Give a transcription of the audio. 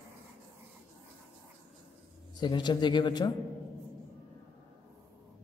Second step देखिए बच्चों।